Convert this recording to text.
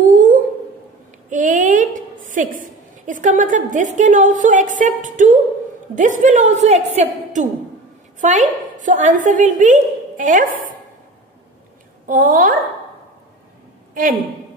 2 8 6. इसका मतलब this can also accept 2, this will also accept 2. Fine. So answer will be F or N.